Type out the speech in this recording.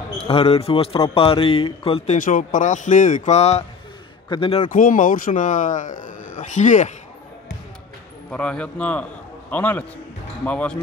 Hörður, þú varst frábær í kvöld eins og bara allt liðið. Hvernig er að koma úr svona hlé? Bara hérna ánægjulegt. Maður var sem